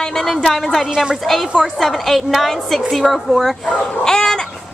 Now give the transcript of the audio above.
Diamond, and Diamond's ID number is A4789604. And